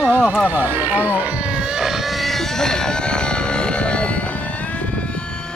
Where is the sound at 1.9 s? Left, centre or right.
Centre; by 5.0 s left.